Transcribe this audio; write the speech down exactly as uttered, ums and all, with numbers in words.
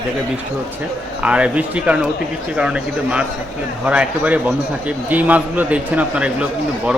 জায়গায় বৃষ্টি হচ্ছে, আর বৃষ্টির কারণে, অতিবৃষ্টির কারণে কিন্তু মাছ আসলে ধরা একেবারে বন্ধ থাকে। যেই মাছগুলো দেখছেন আপনারা, এগুলো কিন্তু বড়।